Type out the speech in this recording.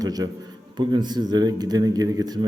Hoca. Bugün sizlere gideni geri getirme.